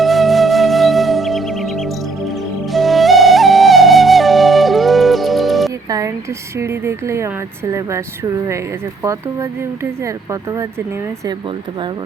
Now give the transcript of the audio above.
কারেন্টের সিঁড়ি দেখলেই আমার ছেলে বাস শুরু হয়ে গেছে। কত বাজে উঠেছে আর কত বাজে নেমেছে বলতে পারবো।